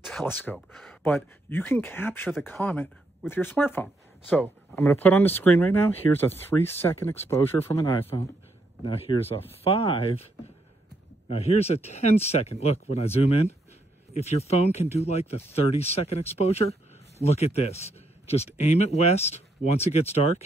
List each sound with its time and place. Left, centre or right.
0.0 s speech: centre
8.8 s speech: left
11.2 s speech: left